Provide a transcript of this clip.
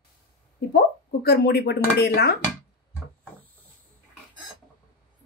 இப்போது குக்கர் மூடி போட்டு மூடிடலாம்.